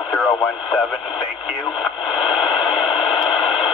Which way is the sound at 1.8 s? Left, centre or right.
Centre.